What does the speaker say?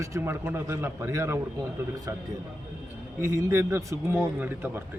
ಸೃಷ್ಟಿ ಮಾಡ್ಕೊಂಡು ಅದನ್ನು ಪರಿಹಾರ ಹುಡ್ಕುವಂಥದ್ದಕ್ಕೆ ಸಾಧ್ಯ ಇಲ್ಲ. ಈ ಹಿಂದೆಯಿಂದ ಸುಗಮವಾಗಿ ನಡೀತಾ ಬರ್ತಾ.